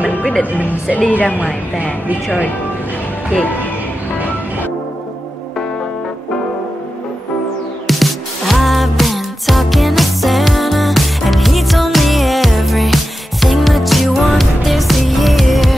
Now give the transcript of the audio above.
Mình quyết định mình sẽ đi ra ngoài và đi chơi. Yeah. I've been talking to Santa and he told me everything that you want this year.